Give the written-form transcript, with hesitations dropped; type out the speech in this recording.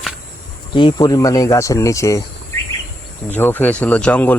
কি পরিমাণে গাছের নিচে ঝোপ হয়েছিল, জঙ্গল।